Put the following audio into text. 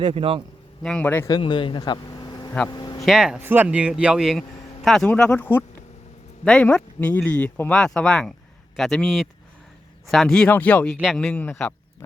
เด้อพี่น้องยังบ่ได้ครึ่งเลยนะครับ ครับ แค่ส่วนเดียวเอง ถ้าสมมุติว่าเพิ่นขุด ได้หมดนี่อีหลี ผมว่าสว่างก็จะมี สถานที่ท่องเที่ยวอีกแหล่งหนึ่งนะครับ